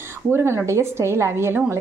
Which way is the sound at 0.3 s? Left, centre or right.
Right.